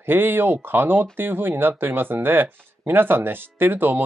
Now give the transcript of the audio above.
併用可能っていう風になっておりますんで、皆さんね、知ってると思う。